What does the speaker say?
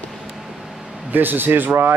This is his ride.